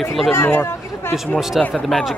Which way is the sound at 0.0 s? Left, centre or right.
Centre.